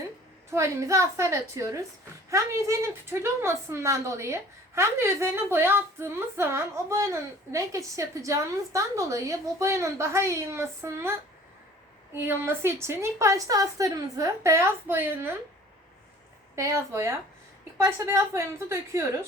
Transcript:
Tuvalimize astar atıyoruz. Hem yüzeyinin pütürlü olmasından dolayı hem de üzerine boya attığımız zaman o boyanın renk geçişi yapacağımızdan dolayı bu boyanın daha yayılması için ilk başta astarımızı beyaz boyamızı döküyoruz.